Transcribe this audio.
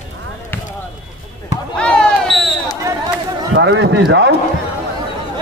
Service is out.